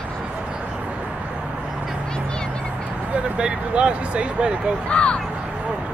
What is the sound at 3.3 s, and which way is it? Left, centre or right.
Vehicle, right.